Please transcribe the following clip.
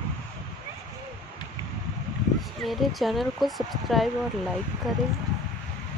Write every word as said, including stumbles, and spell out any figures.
मेरे चैनल को सब्सक्राइब और लाइक करें।